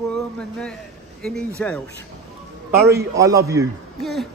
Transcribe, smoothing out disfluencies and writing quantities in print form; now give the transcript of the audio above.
Worm and that in his house. Barry, I love you. Yeah.